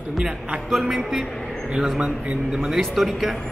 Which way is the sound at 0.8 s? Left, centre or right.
Centre.